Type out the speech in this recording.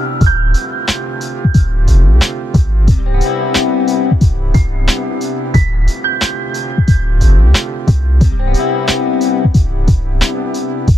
(no speech)